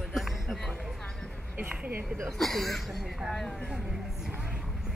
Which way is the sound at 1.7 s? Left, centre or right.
Right.